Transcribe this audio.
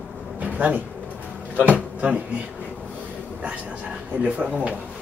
Dani. Tony. Tony, bien. Sara. ¿El de fuera cómo va?